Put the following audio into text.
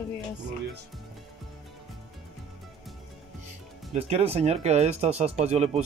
Buenos días. Buenos días. Les quiero enseñar que a estas aspas yo le puse